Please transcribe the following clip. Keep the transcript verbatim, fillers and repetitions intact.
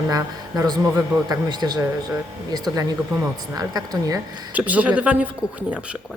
Na, na rozmowę, bo tak myślę, że, że jest to dla niego pomocne, ale tak to nie. Czy przesiadywanie w kuchni na przykład.